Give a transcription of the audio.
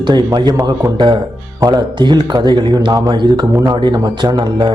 மையமாக கொண்ட பல திகில் கதைகளையும் நாம் இதுக்கு முன்னாடி நம்ம சேனலில்